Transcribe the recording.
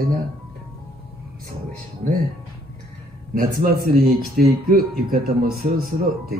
いな。そうでしょうね。夏祭りに着ていく浴衣もそろそろ出